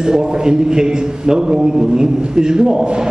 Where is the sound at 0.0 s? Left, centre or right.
Right.